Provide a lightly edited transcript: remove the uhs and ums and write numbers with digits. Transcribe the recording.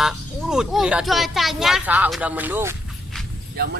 Urut lihat tuh. Cuacanya. Cuaca udah mendung. Zaman.